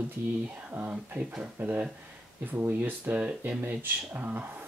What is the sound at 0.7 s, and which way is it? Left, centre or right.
Speech, right.